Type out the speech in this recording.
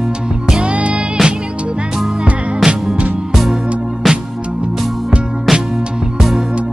Came into my life.